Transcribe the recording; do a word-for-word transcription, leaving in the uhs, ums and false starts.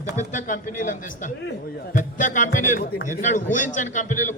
పెద్ద పెద్ద కంపెనీలను తెస్తా, పెద్ద కంపెనీలు, ఎన్నడూ ఊహించని కంపెనీలు.